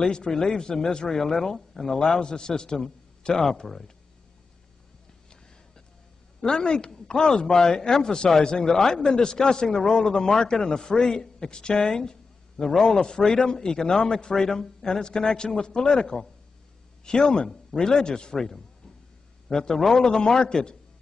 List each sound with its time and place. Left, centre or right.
0.0 s a man's voice: centre
6.4 s a man's voice: left